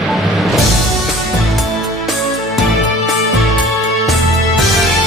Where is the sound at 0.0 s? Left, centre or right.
Centre.